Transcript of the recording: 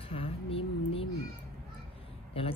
คะนิ่มๆ เดี๋ยวเรา